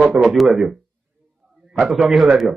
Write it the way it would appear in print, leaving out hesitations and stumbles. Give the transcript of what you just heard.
Los hijos de Dios. ¿Cuántos son hijos de Dios?